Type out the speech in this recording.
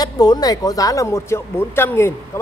S4 này có giá là 1.400.000. Các